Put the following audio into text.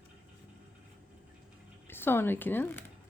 Bir sonrakinin.